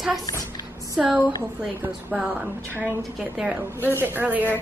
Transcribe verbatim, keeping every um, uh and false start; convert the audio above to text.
Test. So hopefully it goes well. I'm trying to get there a little bit earlier.